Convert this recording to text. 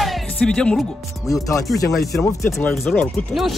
Ese bijya mu rugo? Muyo utanshyushye nkayitiramo vitesse nkayuriza ruriya rukuta.